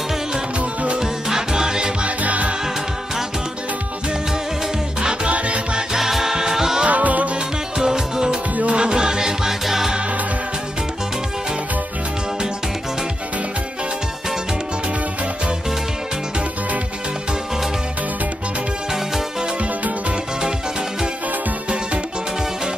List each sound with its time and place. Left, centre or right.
0.9 s music: centre
2.0 s music: right
5.3 s music: right
5.9 s music: centre
6.9 s music: right
7.8 s music: centre